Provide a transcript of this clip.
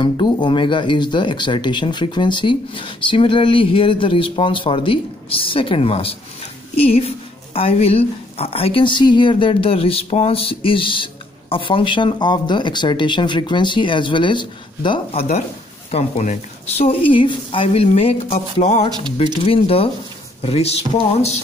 M2, omega is the excitation frequency. Similarly, here is the response for the second mass. If I can see here that the response is a function of the excitation frequency as well as the other component. So if I will make a plot between the response